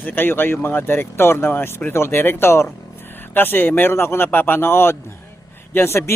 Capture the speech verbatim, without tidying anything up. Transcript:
Kayo, kayo mga director, na mga spiritual director. Kasi mayroon ako napapanood diyan sa.